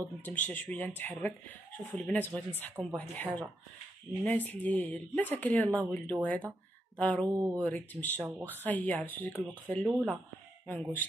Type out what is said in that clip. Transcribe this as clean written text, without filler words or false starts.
نتمشى شوية نتحرك. شوفوا البنات، بغيت ننصحكم بواحد الحاجة، الناس اللي البنات هكا اللي الله ولدوا هذا ضروري تمشاو، واخا هي عرفتوا ديك الوقفة الأولى ما نقولش.